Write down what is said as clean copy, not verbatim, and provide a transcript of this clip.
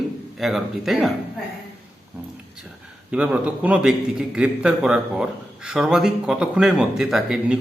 11টি, তাই না? হ্যাঁ। আচ্ছা, এবার বলতো, কোনো ব্যক্তিকে গ্রেপ্তার করার পর সর্বাধিক কতক্ষণের মধ্যে তাকে